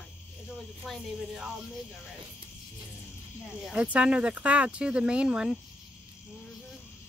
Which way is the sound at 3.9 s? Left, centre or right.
Centre.